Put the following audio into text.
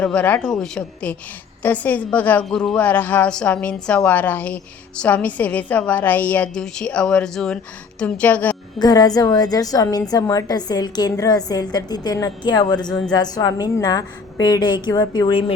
भरभराट होऊ शकते. तसेच बघा, गुरुवार हा स्वामींचा वार आहे, स्वामी सेवेचा वार आहे. या दिवशी आवर्जून तुमच्या घराजवळ जर स्वामींचा मठ असेल, केंद्र असेल तर तिथे नक्की आवर्जून जा. स्वामींना पेढे किंवा पिवळी.